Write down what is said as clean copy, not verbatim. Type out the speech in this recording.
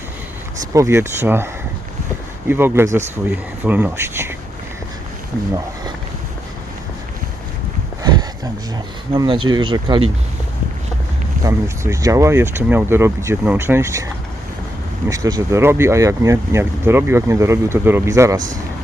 Z powietrza i w ogóle ze swojej wolności. No. Także mam nadzieję, że Kali tam już coś działa. Jeszcze miał dorobić jedną część. Myślę, że dorobi, a jak nie dorobił, to dorobi zaraz.